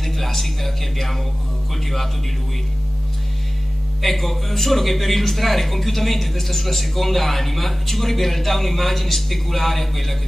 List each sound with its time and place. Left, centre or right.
0.0 s a man's voice: centre
4.0 s a man's voice: centre